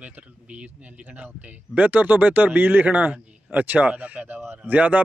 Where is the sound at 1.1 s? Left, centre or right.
Right.